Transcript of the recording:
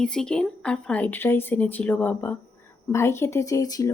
Chicken আর fried rice এনেছিল বাবা, ভাই খেতে চেয়েছিল।